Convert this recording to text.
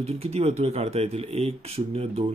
किती वर्तुळे काढता येतील? 1 0 2.